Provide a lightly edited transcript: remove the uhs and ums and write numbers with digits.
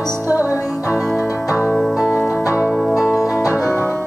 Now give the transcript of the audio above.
Story.